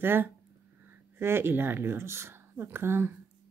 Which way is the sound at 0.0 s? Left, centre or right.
Right.